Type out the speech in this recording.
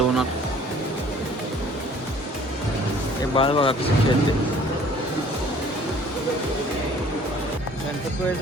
होणार. हे बाळ बघा कसं खेळते. गणपतीपुळे.